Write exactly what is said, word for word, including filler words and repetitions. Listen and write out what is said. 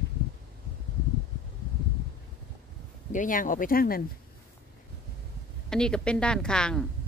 เดี๋ยวยางออกไปทางนั้น อันนี้ก็เป็นด้านข้าง